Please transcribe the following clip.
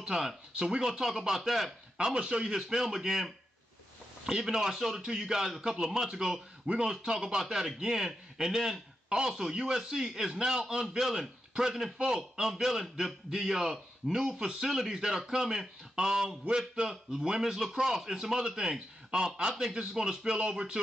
Time. So we're going to talk about that. I'm going to show you his film again. Even though I showed it to you guys a couple of months ago, we're going to talk about that again. And then also, USC is now unveiling, President Foulk unveiling the new facilities that are coming with the women's lacrosse and some other things. I think this is going to spill over to